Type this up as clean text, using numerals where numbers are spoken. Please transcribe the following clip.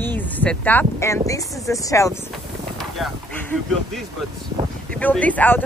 Is set up, and this is the shelves. Yeah, we built this, but we built this out.